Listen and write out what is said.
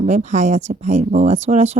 ভাই আছে, ভাইয়ের বউ আছে, ওরা সব।